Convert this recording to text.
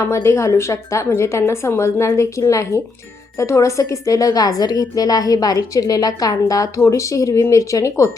यामध्ये घालू शकता, म्हणजे त्यांना समजणार देखील नाही. तर थोडंसं किसलेलं गाजर घेतलेलं आहे, बारीक चिरलेला कांदा, थोडीशी हिरवी मिरची आणि कोथिंबीर.